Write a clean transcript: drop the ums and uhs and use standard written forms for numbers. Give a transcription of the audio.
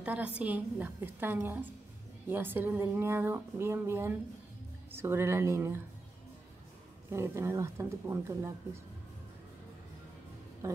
Así las pestañas y hacer el delineado bien bien sobre la línea. Tiene que tener bastante punto el lápiz para